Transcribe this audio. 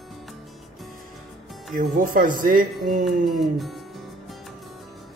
Eu vou fazer um.